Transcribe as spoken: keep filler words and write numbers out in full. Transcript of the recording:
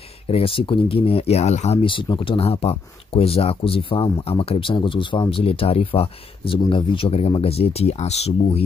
Katika siku nyingine ya Alhamisi tunakutana hapa kuweza kuzifahamu ama karibu sana kuweza kuzifahamu zile taarifa zilizogonga vichwa katika magazeti asubuhi.